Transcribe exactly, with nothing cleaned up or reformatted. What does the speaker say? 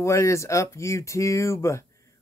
What is up, YouTube?